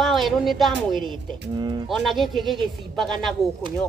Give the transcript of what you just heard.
Wawerũ nĩ ndamwĩrĩte ona gĩkĩ gĩgĩcimbaga na gũkũ.